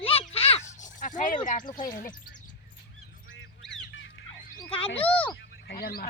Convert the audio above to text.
લે ખા. આ ખાઈ લે બેટા, આટલું ખાઈ લે, લે. ગાડુ. ખાઈ જા.